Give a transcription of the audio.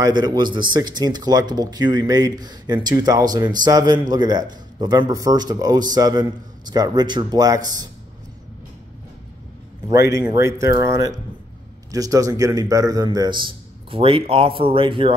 That it was the 16th collectible cue he made in 2007. Look at that. November 1st of 07. It's got Richard Black's writing right there on it. Just doesn't get any better than this. Great offer right here.